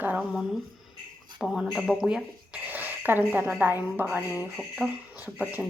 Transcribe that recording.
करावं म्हणून पाहून आता बघूया, कारण त्याला डाळिंब आणि फक्त सफरचंद.